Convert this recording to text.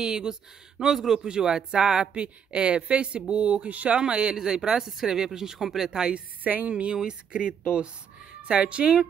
Amigos, nos grupos de WhatsApp, Facebook, chama eles aí pra se inscrever, pra gente completar aí 100 mil inscritos, certinho?